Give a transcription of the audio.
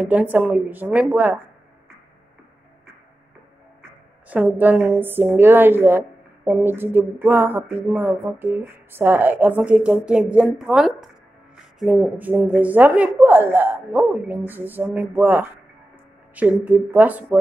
Donne ça, moi, je ne vais jamais boire. Ça me donne ces mélanges. On me dit de boire rapidement avant que quelqu'un vienne prendre. Je ne vais jamais boire là. Non, je ne vais jamais boire. Je ne peux pas supporter.